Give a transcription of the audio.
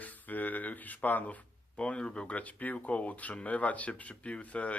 Hiszpanów, bo oni lubią grać piłką, utrzymywać się przy piłce.